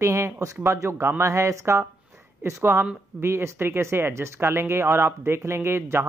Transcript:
हैं। उसके बाद जो गामा है इसका, इसको हम भी इस तरीके से एडजस्ट कर लेंगे और आप देख लेंगे जहां।